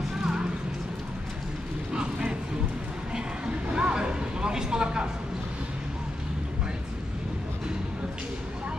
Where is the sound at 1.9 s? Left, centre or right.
Right.